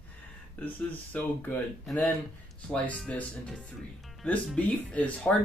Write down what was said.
This is so good. And then slice this into three. This beef is hard.